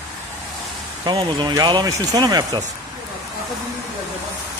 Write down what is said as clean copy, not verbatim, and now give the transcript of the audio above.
Tamam o zaman yağlama işini sonra mı yapacağız? Arka zinciri geleceğim.